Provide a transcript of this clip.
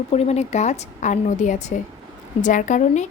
পরিমাণে গাছ আর নদী আছে, যার কারণে।